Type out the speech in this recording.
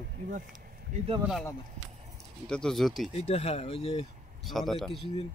এবার এইটা আবার আলাদা। এটা তো জ্যোতি। এটা হ্যাঁ, ওই যে আমাদের কিছুদিন।